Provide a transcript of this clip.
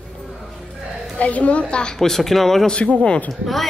É de montar. Pô, isso aqui na loja é uns 5 conto. Ah,